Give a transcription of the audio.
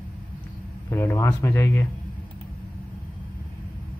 फिर एडवांस में जाइए।